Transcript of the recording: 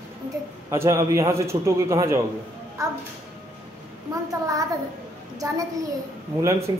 अच्छा, अब यहाँ से छुटोगे कहाँ जाओगे? अब मन तो रहा था जाने के लिए। मुलायम सिंह।